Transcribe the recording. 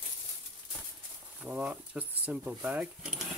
Voila, just a simple bag.